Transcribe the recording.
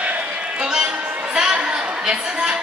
5番サード安田。